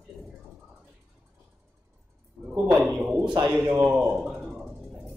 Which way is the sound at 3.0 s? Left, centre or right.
Centre.